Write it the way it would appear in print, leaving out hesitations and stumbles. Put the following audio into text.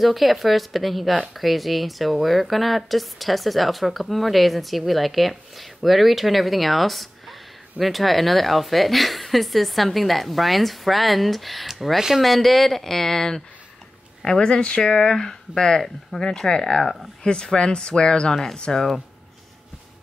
Okay at first, but then he got crazy. So we're gonna just test this out for a couple more days and see if we like it. We already returned everything else. We're gonna try another outfit. This is something that Brian's friend recommended, and I wasn't sure, but we're gonna try it out. His friend swears on it, so.